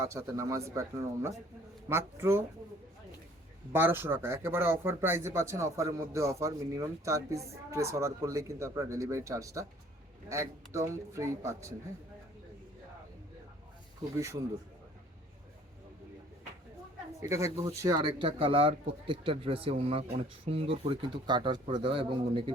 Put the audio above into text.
5 হাতে নামাজি প্যাটার্নের ওড়না, মাত্র 1200 টাকা। একেবারে অফার প্রাইসে পাচ্ছেন, অফারের মধ্যে offer. Minimum 4 piece dress order করলে কিন্তু আপনারা ডেলিভারি চার্জটা একদম ফ্রি পাচ্ছেন। হ্যাঁ, খুবই সুন্দর। এটা থাকবে হচ্ছে আরেকটা কালার। প্রত্যেকটা ড্রেসে ওড়না অনেক সুন্দর করে কিন্তু কাটার করে দেওয়া এবং অনেকের।